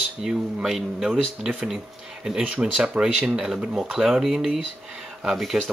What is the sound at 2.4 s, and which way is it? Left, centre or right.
Speech, right.